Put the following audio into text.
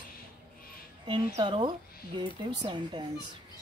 Interrogative sentence.